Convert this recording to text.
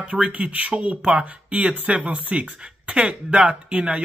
Ricky Trooper 876. Tek dat inna yuh.